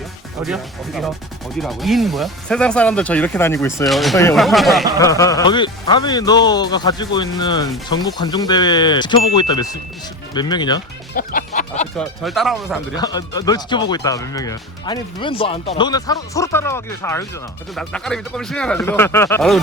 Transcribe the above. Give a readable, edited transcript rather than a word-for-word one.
어디야? 어디요? 어디라고요? 인 뭐야? 세상 사람들 저 이렇게 다니고 있어요. 거기 하빈이 너가 가지고 있는 전국 관중대회 지켜보고 있다 몇 명이냐? 절 따라오는 사람들이요? 아, 널 지켜보고 있다 몇 명이야? 아니 왜 너 안 따라? 너 근데 서로 따라가기 다 알잖아. 좀 낯가림이 조금 심해가지고.